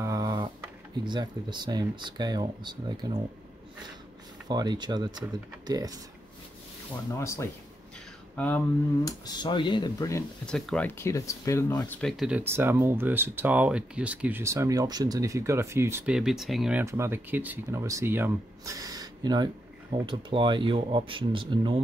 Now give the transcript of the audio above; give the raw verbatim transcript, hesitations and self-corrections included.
Are exactly the same scale, so they can all fight each other to the death quite nicely. Um, so yeah, they're brilliant. It's a great kit. It's better than I expected. It's uh, more versatile. It just gives you so many options, and if you've got a few spare bits hanging around from other kits, you can obviously um, you know, multiply your options enormously.